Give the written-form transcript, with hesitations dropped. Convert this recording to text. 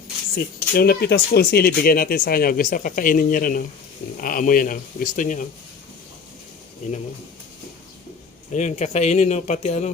Yung napitas kong sili, bigyan natin sa kanya. Gusto kakainin niya rin, oh. Aamoy yan, oh. Gusto niya, oh. Tingnan mo. Ayun, kakainin, oh. Pati ano.